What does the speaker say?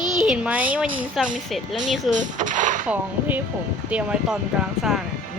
นี่เห็นไหมว่ายิงสร้างไม่เสร็จ แล้วนี่คือ ของที่ผมเตรียมไว้ตอนกำลังสร้างเนี่ย